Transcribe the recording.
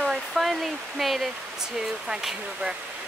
So I finally made it to Vancouver.